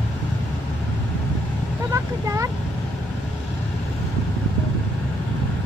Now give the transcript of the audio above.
Coba ke jalan.